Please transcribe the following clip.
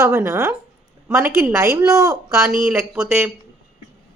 భవన్ మనకి లైవ్లో కానీ లేకపోతే.